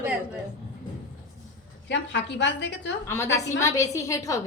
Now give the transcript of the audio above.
কিরম ফাঁকিবাজ দেখেছো? আমাদের সীমা বেশি হেঁট হবে।